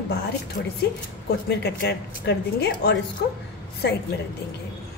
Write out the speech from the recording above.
बारीक थोड़ी सी कोथमीर कट कर देंगे और इसको साइड में रख देंगे।